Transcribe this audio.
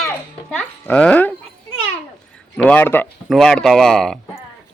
ఆ? నువ్వు ఆడతావా?